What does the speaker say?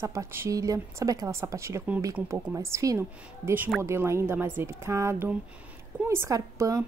Sapatilha, sabe aquela sapatilha com um bico um pouco mais fino? Deixa o modelo ainda mais delicado. Com o escarpin,